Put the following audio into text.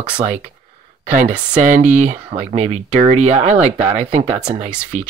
Looks like kind of sandy, like maybe dirty. I like that. I think that's a nice feature.